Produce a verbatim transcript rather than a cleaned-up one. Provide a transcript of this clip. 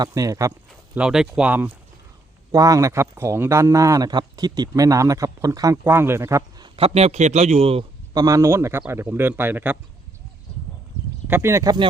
ครับเนี่ยครับเราได้ความ กว้างนะครับของด้านหน้านะครับที่ติดแม่น้ำนะครับค่อนข้างกว้างเลยนะครับ ครับแนวเขตเราอยู่ประมาณโน้นนะครับอ่ะเดี๋ยวผมเดินไปนะครับ ครับนี่นะครับแนว